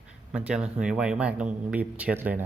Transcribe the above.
มันจะระเหยไวมากต้องรีบเช็ดเลยนะ